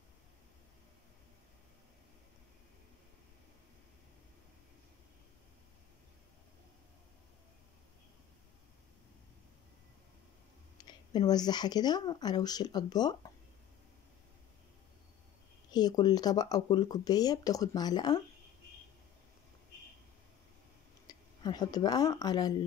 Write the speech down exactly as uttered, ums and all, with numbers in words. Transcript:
بنوزعها كده على وش الاطباق، هي كل طبق أو كل كوباية بتاخد معلقة. هنحط بقى على.